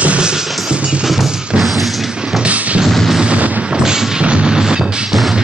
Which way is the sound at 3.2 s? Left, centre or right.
Right.